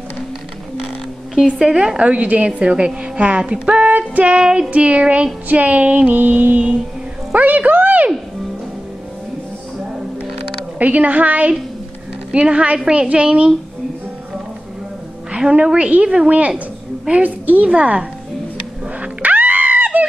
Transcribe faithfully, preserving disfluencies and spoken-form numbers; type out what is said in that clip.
Can you say that? Oh, you're dancing. Okay. Happy birthday, dear Aunt Janie. Where are you going? Are you gonna hide? You gonna hide for Aunt Janie? I don't know where Eva went. Where's Eva? Ah, there